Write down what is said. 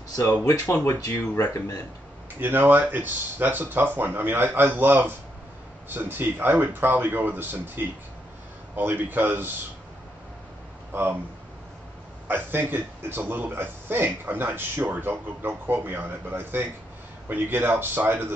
So which one would you recommend? You know what? That's a tough one. I mean, I love Cintiq. I would probably go with the Cintiq, only because I think it's a little bit. I think, I'm not sure. Don't quote me on it, but I think when you get outside of the